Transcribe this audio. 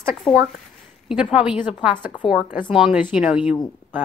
Fork. You could probably use a plastic fork as long as, you know, you